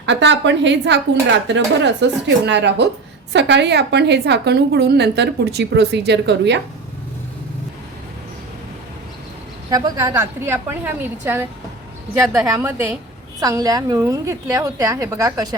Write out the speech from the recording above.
आता आपण हे झाकून रात्रभर असंच ठेवणार आहोत. सकाळी आपण हे झाकण उघडून नंतर पुढची प्रोसिजर करूया. ह्या बघा, रात्री आपण ह्या मिरच्या ज्या दह्यामध्ये चांगल्या मिळून घेतल्या होत्या, हे बघा कशा.